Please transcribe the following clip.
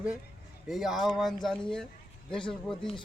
এই আহ্বান জানিয়ে দেশের প্রতি।